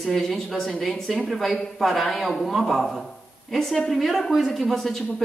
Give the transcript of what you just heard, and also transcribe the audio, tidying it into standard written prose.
Esse regente do ascendente sempre vai parar em alguma bhava. Essa é a primeira coisa que você, tipo,